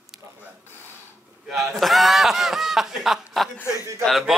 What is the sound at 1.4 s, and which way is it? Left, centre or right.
Speech, centre.